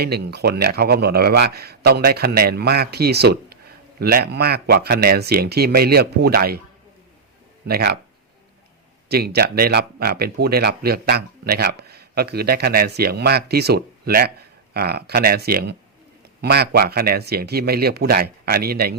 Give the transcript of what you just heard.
1 คนเนี่ยเขากำหนดเอาไว้ว่าต้องได้คะแนนมากที่สุด และมากกว่าคะแนนเสียงที่ไม่เลือกผู้ใด นะครับ จึงจะได้รับเป็นผู้ได้รับเลือกตั้งนะครับ ก็คือได้คะแนนเสียงมากที่สุด และ คะแนนเสียง มากกว่าคะแนนเสียงที่ไม่เลือกผู้ใด อันนี้ใน